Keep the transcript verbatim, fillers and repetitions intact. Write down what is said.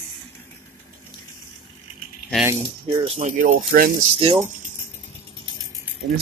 And here's my good old friend, the Stihl. And this